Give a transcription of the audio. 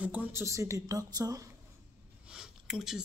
I've gone to see the doctor, which is